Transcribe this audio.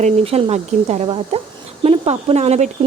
2 నిమిషాలు మగ్గిన తర్వాత మనం పప్పు నానబెట్టుకున్న.